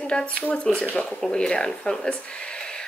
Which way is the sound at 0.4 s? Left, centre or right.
Left.